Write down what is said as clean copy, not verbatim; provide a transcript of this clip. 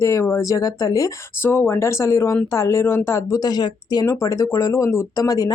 ಜಗತ್ತಲ್ಲಿ. ಸೊ ವಂಡರ್ಸಲ್ಲಿರುವಂಥ ಅಲ್ಲಿರುವಂಥ ಅದ್ಭುತ ಶಕ್ತಿಯನ್ನು ಪಡೆದುಕೊಳ್ಳಲು ಒಂದು ಉತ್ತಮ ದಿನ.